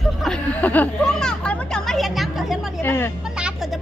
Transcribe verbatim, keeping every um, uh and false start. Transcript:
พวกน้องคอยมันจะมาเห็นหยังจะเห็นมานี่มันมันหนาเกิดจะ